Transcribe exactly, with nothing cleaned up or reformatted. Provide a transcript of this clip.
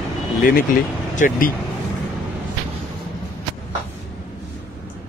लेने के लिए चड्डी।